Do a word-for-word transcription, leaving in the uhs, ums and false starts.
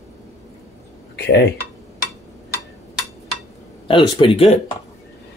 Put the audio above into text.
Okay. That looks pretty good.